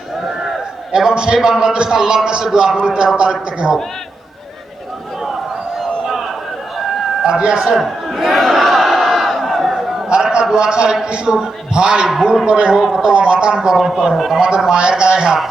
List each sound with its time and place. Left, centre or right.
1.1 s a man's voice: centre
5.8 s a sound: centre
7.7 s crowd: centre
10.5 s a man's voice: centre
14.4 s a man's voice: centre